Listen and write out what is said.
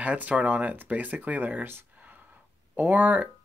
Head start on it. It's basically theirs. Or